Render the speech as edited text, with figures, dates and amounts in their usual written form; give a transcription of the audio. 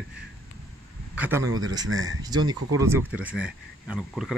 方のようでですね、非常に心強くてですね、これから。